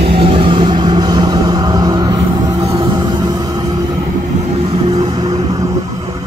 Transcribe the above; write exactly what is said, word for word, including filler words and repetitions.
(no speech)